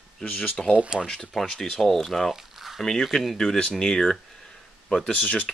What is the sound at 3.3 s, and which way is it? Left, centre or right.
Speech, left.